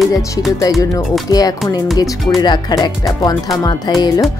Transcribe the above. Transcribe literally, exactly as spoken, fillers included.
যাচ্ছিল, তাই জন্য ওকে এখন এনগেজ করে রাখার একটা পন্থা মাথায় এলো।